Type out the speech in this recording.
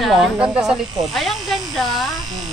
Ang ganda sa likod. Ay, ang ganda.